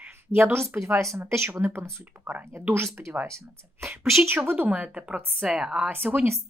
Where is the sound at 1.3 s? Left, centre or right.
Right.